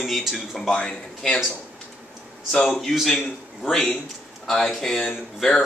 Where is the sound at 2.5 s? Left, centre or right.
Centre.